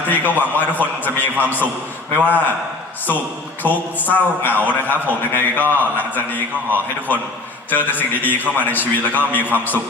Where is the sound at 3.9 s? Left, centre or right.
Left.